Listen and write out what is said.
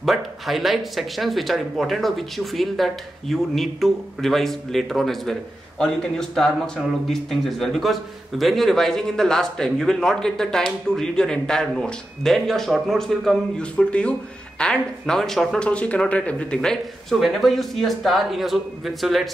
But highlight sections which are important or which you feel that you need to revise later on as well. Or you can use star marks and all of these things as well, because when you're revising in the last time, you will not get the time to read your entire notes. Then your short notes will come useful to you. And now in short notes also you cannot write everything, right? So whenever you see a star in your, so let's